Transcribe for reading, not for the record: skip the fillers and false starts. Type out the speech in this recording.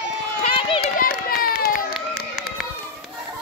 Happy Teachers Day.